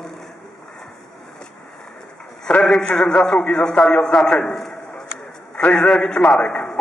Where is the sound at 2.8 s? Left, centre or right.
Centre.